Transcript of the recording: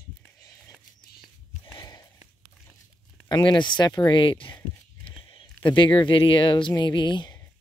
I'm going to separate the bigger videos maybe.